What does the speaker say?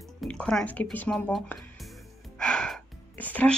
koreańskie pismo, bo strasznie.